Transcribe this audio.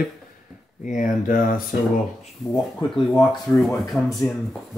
And so we'll quickly walk through what comes in the